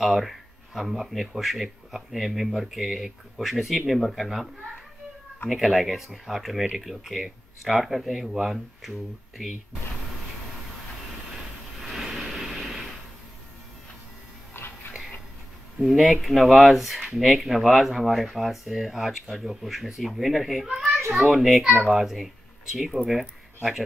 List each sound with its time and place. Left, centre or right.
0.0 s speech: centre
5.5 s speech: centre
11.8 s vehicle: centre
14.5 s a sound: left
15.8 s speech: centre
20.6 s children playing: centre
21.1 s a child's voice: centre